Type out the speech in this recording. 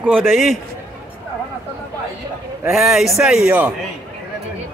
Acordo aí? É isso aí, ó.